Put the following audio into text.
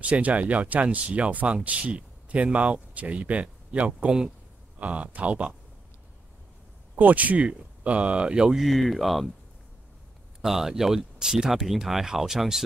现在要暂时要放弃天猫这一边，要攻淘宝。过去由于有其他平台好像是。